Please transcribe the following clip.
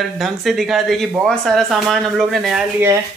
ढंग से दिखा दे कि बहुत सारा सामान हम लोग ने नया लिया है।